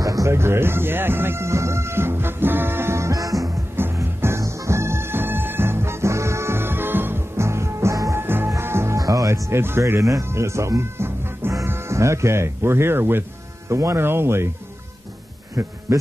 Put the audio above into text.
Isn't that great? Yeah, can I come over? Oh, it's great, isn't it? Isn't it something? Okay, we're here with the one and only